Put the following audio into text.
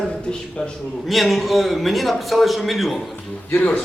2001 року. Ні, ну мені написали, що мільйон. Юрій Григорович,